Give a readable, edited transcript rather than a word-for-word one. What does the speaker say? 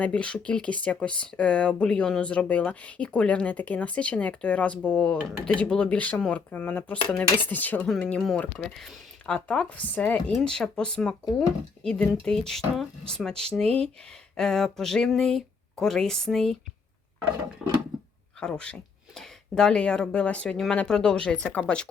На більшу кількість якось бульйону зробила. І колір не такий насичений, як той раз, бо тоді було більше моркви. Мене просто не вистачило мені моркви. А так, все інше по смаку ідентично, смачний, поживний, корисний, хороший. Далі я робила сьогодні, у мене продовжується кабачковий.